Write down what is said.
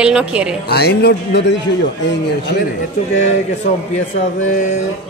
Él no quiere. A él no, no te he dicho yo, en el chino. A ver, ¿esto qué son piezas de...?